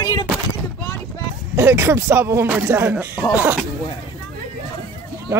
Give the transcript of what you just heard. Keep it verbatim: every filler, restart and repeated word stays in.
Need to put it in the body bag. Curb stop it one more time. Oh, No.